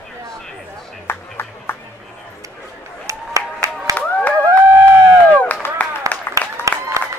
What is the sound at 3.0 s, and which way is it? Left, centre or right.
Applause, right.